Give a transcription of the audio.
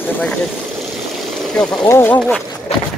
Say bye, kids. Go. Oh, whoa, whoa.